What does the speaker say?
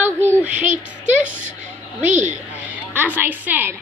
Who hates this? Me. As I said,